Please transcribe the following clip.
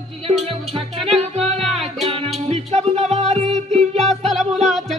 నిక్కముగ వారి దివ్య స్థలముల.